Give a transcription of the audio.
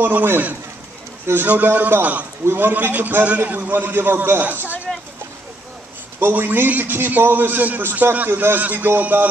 Want to win. There's no doubt about it. We want to be competitive. We want to give our best. But we need to keep all this in perspective as we go about.